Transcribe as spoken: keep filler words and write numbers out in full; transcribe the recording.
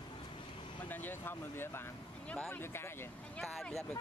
មិនបានយើងថតមើលវាបាន បាទ វាកាយ កាយប្រយ័ត្នវា។